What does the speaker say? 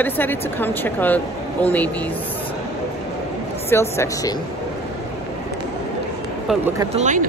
I decided to come check out Old Navy's sales section. But look at the lineup.